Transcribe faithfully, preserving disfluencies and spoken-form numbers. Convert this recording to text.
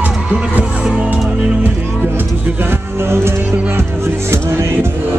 Gonna trust the morning when it comes, 'cause I know that the rising sun ain't.